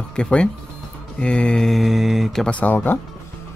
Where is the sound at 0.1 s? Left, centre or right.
Centre.